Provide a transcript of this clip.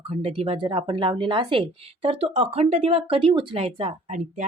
अखंड दिवा जर आपण लावलेला असेल तर तो अखंड दिवा कधी उचलायचा आणि त्या